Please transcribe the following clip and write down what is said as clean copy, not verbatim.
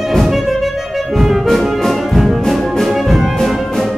(no speech)